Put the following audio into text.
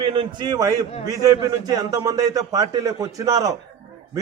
నుంచి బీజేపీ నుంచి ఎంతమంది అయితే పార్టీలోకి వచ్చినారో.